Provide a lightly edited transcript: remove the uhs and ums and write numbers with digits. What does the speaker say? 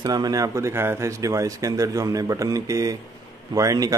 तरह मैंने आपको दिखाया था इस डिवाइस के अंदर जो हमने बटन के वायर निकाले।